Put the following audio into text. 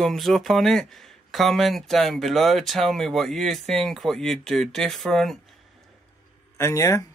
Thumbs up on it. Comment down below, tell me what you think, what you'd do different. And yeah,